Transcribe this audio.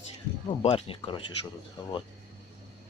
Ну, Бархник, короче, що тут. Вот.